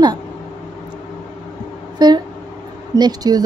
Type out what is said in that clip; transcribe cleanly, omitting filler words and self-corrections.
ना। फिर next use.